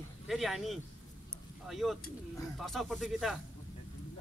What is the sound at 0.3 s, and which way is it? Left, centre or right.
Speech, centre.